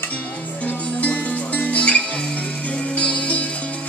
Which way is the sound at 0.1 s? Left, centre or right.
Left.